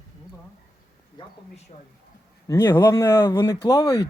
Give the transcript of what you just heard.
Ну да. Я поміщаю. Ні, головне, вони плавають.